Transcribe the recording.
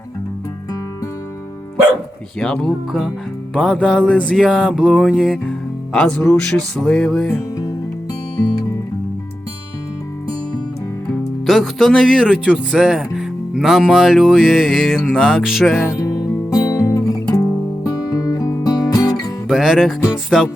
Яблука падали з яблуні, а з груші сливи. Той, хто не вірить у це, намалює інакше. Берег став.